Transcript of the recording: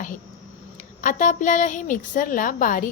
आहे. आता आपल्याला हे मिक्सरला बारीक.